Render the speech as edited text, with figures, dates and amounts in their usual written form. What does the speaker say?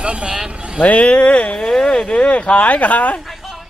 นี่ ดีขายขาย